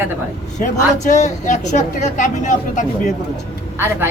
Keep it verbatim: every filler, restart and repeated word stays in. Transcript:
পারে। সে বলেছে একশো এক টাকা কাবিনে আপনি তাকে বিয়ে করেছেন। আরে ভাই।